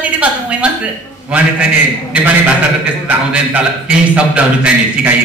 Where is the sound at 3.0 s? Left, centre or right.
Centre.